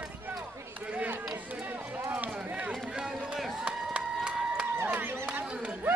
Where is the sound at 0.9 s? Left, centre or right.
Right.